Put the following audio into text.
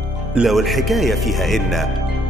لو الحكاية فيها إن.